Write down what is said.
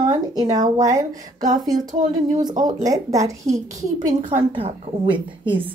In a while, Garfield told the news outlet that he keep in contact with his